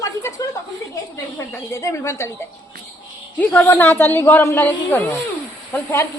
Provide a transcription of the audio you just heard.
মাটি কাজ করে তখন থেকে টেবিল ফ্যান চালিয়ে দেয়, টেবিল ফ্যান চালিয়ে দেয়। কি করবো, না চাললে গরম লাগে, কি করবো তাহলে ফ্যান।